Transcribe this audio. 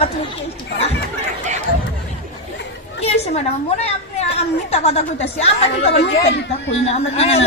তুমি পিএইচডি করা। কি হয়েছে ম্যাডাম? মনে হয় আপনি, আমি মিথ্যা কথা কইতাছি। আমরা কিন্তু আবার মিথ্যা টিথ্যা কই না আমরা।